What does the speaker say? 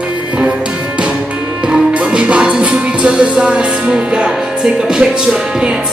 When we locked into each other's eyes, smoothed out, take a picture, pants.